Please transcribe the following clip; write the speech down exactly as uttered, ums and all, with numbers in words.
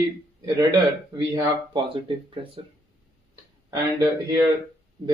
Rudder we have positive pressure, and uh, here.